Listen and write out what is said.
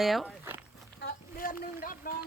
แล้ว เดือนหนึ่งรับรอง